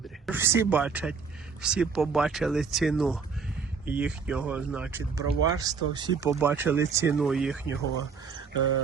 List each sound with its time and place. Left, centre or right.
0.3 s speech: centre
8.5 s speech: left